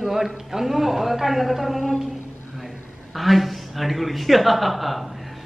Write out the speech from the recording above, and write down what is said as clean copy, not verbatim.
ഒന്ന് കണ്ണൊക്കെ തുറന്ന് നോക്കി. അടിപൊളി.